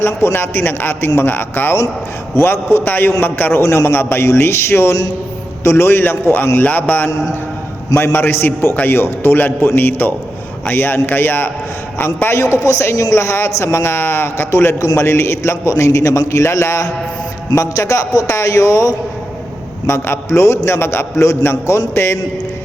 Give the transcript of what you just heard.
Lang po natin ang ating mga account. Huwag po tayong magkaroon ng mga violation. Tuloy lang po ang laban. May ma-receive po kayo tulad po nito. Ayan, kaya ang payo ko po sa inyong lahat, sa mga katulad kong maliliit lang po na hindi naman kilala, magtiyaga po tayo, mag-upload na mag-upload ng content.